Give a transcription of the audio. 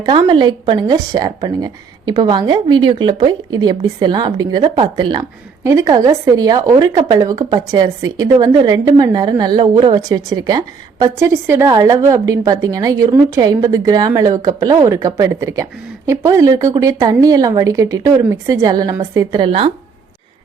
மறக்காமல் லைக் பண்ணுங்கள், ஷேர் பண்ணுங்கள். இப்போ வாங்க வீடியோக்குள்ளே போய் இது எப்படி செய்யலாம் அப்படிங்கிறத பார்த்துடலாம். இதுக்காக சரியா ஒரு கப் அளவுக்கு பச்சை அரிசி, இது வந்து 2 மணி நேரம் நல்லா ஊற வச்சு வச்சுருக்கேன். பச்சரிசியோட அளவு அப்படின்னு பார்த்தீங்கன்னா 250 கிராம் அளவு கப்பில் ஒரு கப் எடுத்திருக்கேன். இப்போ இதில் இருக்கக்கூடிய தண்ணியெல்லாம் வடிகட்டிட்டு ஒரு மிக்ஸி ஜாரில் நம்ம சேர்த்துடலாம்.